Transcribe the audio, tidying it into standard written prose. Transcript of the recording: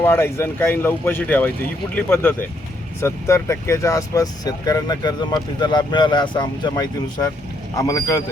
वाढायचं आणि काहींना उपाशी ठेवायचं, ही कुठली पद्धत आहे? 70%च्या आसपास शेतकऱ्यांना कर्जमाफीचा लाभ मिळाला असं आमच्या माहितीनुसार आम्हाला कळतं.